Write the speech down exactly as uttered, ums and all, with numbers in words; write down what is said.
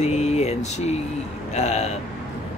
And she uh,